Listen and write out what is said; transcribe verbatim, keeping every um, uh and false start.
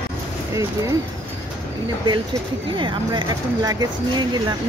এই যে বেল্টে থেকে আমরা এখন লাগেজ নিয়ে গেলাম।